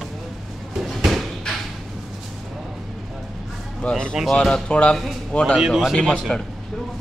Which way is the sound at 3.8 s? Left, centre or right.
Centre.